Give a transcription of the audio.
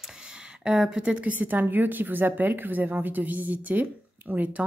Peut-être que c'est un lieu qui vous appelle, que vous avez envie de visiter, ou les